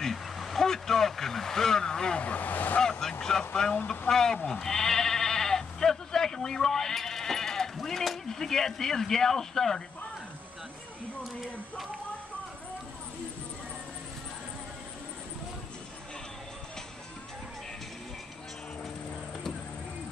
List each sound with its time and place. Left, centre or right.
0.0 s vehicle: centre
2.1 s speech: left
2.8 s speech: centre
3.7 s speech: left
4.1 s speech: centre
4.5 s sheep: centre
8.3 s speech: centre